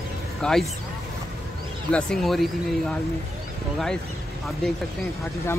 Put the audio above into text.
Guys blushing हो रही थी मेरी गाल में। और गाइस आप देख सकते हैं खाटू श्याम।